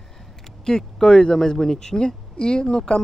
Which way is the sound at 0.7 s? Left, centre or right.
Left.